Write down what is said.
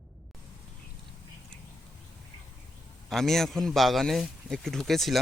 আমি এখন বাগানে একটু ঢুকেছিলাম।